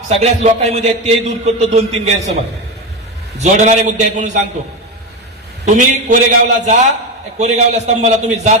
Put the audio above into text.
सगळ्याच लोकांमध्ये ते दूर करतो. दोन तीन गैरसमज जोडणारे मुद्दे आहेत म्हणून सांगतो. तुम्ही कोरेगावला जा, कोरेगावला स्तंभाला तुम्ही जात.